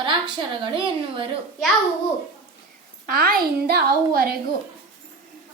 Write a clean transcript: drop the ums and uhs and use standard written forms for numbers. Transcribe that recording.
ಸ್ವರಾಕ್ಷರಗಳು ಎನ್ನುವರು. ಯಾವುವು? ಆ ಇಂದ ಔವರೆಗೂ.